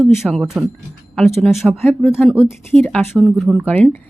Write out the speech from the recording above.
সংগঠন। আলোচনা সভায় প্রধান অতিথির আসন গ্রহণ করেন।